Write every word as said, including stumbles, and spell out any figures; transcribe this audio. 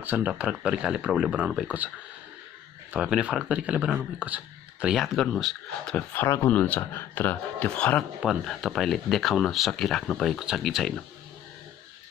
छन् र फरक तरिकाले प्रभुले बनाउनु भएको छ। तपाईँ पनि फरक तरिकाले बनाउनु भएको छ। तर याद गर्नुहोस्, तपाईँ फरक हुनुहुन्छ, तर त्यो फरकपन तपाईँले देखाउन सकिराख्नु भएको छ कि छैन?